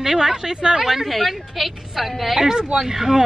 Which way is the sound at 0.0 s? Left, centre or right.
Centre.